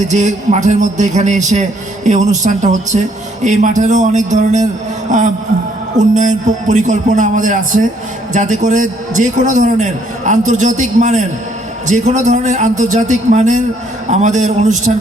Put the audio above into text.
যে মাঠের মধ্যে এখানে এসে এই অনুষ্ঠানটা হচ্ছে, এই মাঠেরও অনেক ধরনের উন্নয়ন পরিকল্পনা আমাদের আছে, যাতে করে যে কোনো ধরনের আন্তর্জাতিক মানের আমাদের অনুষ্ঠান।